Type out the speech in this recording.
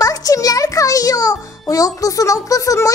Bak çimler kayıyor. Ay haklısın haklısın.